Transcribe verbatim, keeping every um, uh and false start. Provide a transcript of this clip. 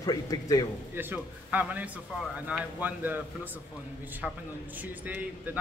Pretty big deal. Yeah, sure. Hi, my name's Safara and I won the Philosothon, which happened on Tuesday, the